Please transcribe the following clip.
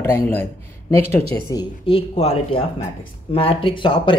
Triangle. Next వచ్చేసి equality of matrix, matrix operation.